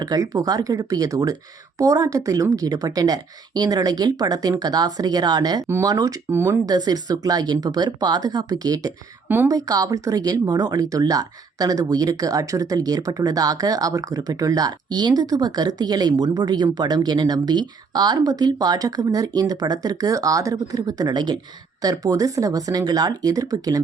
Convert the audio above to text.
புகார் எழுப்பியதோடு போராட்டத்திலும் ஈடுபட்டனர். இந்த நிலையில் படத்தின் கதாசிரியரான மனோஜ் முன்தசிர் சுக்லா என்பவர் பாதுகாப்பு கேட்டு மும்பை காவல்துறையில் மனு அளித்துள்ளார். தனது உயிருக்கு அச்சுறுத்தல் ஏற்பட்டுள்ளதாக அவர் குறிப்பிட்டுள்ளார். இந்துத்துவ கருத்தியலை முன்மொழியும் படம் என நம்பி ஆரம்பத்தில் பாஜகவினர் இந்த படத்திற்கு ஆதரவு தெரிவித்த நிலையில் தற்போது சில வசனங்களால் எதிர்ப்பு கிளம்பி.